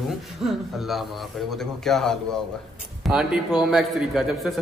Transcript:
अल्लाह माफ करे, वो देखो क्या हाल हुआ हुआ है। Aunty pro max तरीका, जब से।